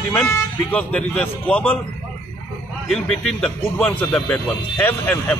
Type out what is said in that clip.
Because there is a squabble in between the good ones and the bad ones, have and have.